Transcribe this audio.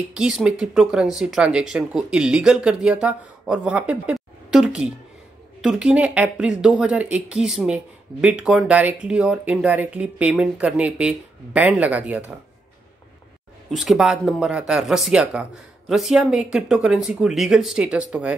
21 में crypto currency transaction को illegal कर दिया था। और वहां पे तुर्की ने अप्रैल 2021 में बिटकॉइन डायरेक्टली और इनडायरेक्टली पेमेंट करने पे बैन लगा दिया था। उसके बाद नंबर आता है रसिया का। रसिया में क्रिप्टो करेंसी को लीगल स्टेटस तो है।